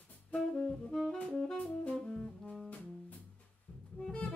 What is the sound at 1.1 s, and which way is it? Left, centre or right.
Saxophone, centre.